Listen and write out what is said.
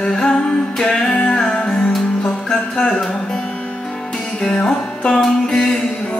함께하는 것 같아요. 이게 어떤 기분.